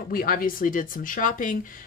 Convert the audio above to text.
We obviously did some shopping.